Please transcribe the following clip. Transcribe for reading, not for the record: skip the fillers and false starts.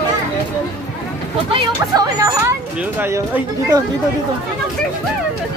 Papayoko sa unahan! Dito tayo. Ay, dito, dito, dito. Number 4!